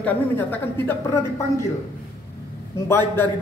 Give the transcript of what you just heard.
Kami menyatakan tidak pernah dipanggil, baik dari